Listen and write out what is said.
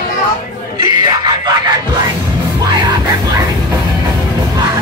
You can fucking blink! Why?